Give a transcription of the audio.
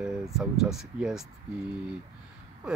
Cały czas jest i